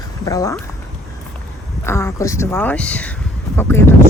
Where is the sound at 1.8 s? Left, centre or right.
Centre.